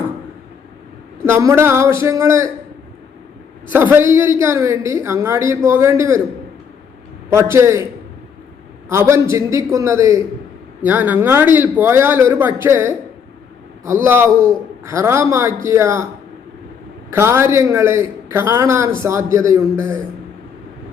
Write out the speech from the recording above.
നമ്മുടെ ആവശ്യങ്ങളെ സഫലീകരിക്കാൻ വേണ്ടി അങ്ങാടിയിൽ പോകേണ്ടി വരും. പക്ഷേ അവൻ ചിന്തിക്കുന്നത്, ഞാൻ അങ്ങാടിയിൽ പോയാൽ ഒരു പക്ഷേ അള്ളാഹു ഹറാമാക്കിയ കാര്യങ്ങളെ കാണാൻ സാധ്യതയുണ്ട്.